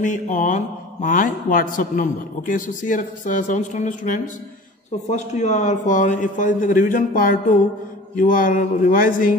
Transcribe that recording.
Me on my WhatsApp number. Okay, so see here, 7th standard students. So first you are for the revision part 2, you are revising.